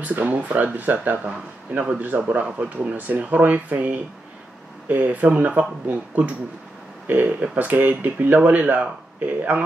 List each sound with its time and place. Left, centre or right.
0.0 s speech: right